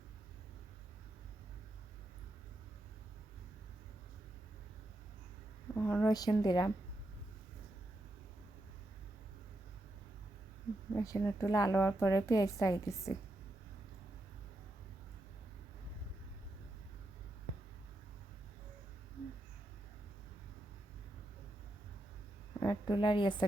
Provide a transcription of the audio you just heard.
রসুন দিলাম। রসুন একটু লাল হওয়ার পরে পেঁয়াজ চাই দিছি। একটু লাড়িয়ে।